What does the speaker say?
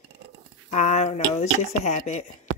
I don't know, it's just a habit.